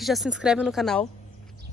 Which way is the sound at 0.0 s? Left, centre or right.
Centre.